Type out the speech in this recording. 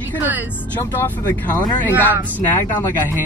He could have jumped off of the counter and got snagged on like a